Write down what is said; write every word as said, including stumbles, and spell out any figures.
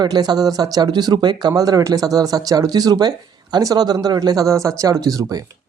भेटले सात हजार सातशे अडतीस रुपये, कमाल दर भेटले सात हजार सातशे अडतीस रुपये आणि सर्वात दर भेटले सात हजार सातशे अडतीस रुपये.